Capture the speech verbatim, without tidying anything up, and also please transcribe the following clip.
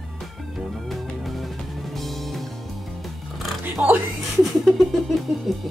Yo no me voy a dormir.